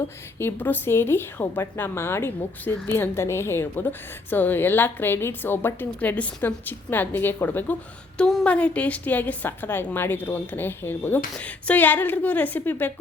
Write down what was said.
ಇಬ್ಬರು ಸೇರಿ ಒಬ್ಬಟ್ಟನ್ನ ಮಾಡಿ ಮುಗಿಸಿದ್ವಿ ಅಂತಲೇ ಹೇಳ್ಬೋದು. ಸೊ ಎಲ್ಲ ಕ್ರೆಡಿಟ್ಸ್, ಒಬ್ಬಟ್ಟಿನ ಕ್ರೆಡಿಟ್ಸ್ ನಮ್ಮ ಚಿಕ್ಕ ನಾದಿನಿಗೆ ಕೊಡಬೇಕು. ತುಂಬಾ ಟೇಸ್ಟಿಯಾಗಿ ಸಖತ್ತಾಗಿ ಮಾಡಿದರು ಅಂತಲೇ ಹೇಳ್ಬೋದು. ಸೊ ಯಾರೆಲ್ರಿಗೂ ರೆಸಿಪಿ ಬೇಕು.